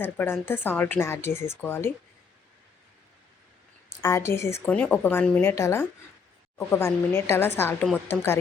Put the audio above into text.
సరిపడంత సాల్ట్ని యాడ్ చేసేసుకోవాలి. యాడ్ చేసేసుకొని ఒక 1 మినిట్ అలా సాల్ట్ మొత్తం కరిగి.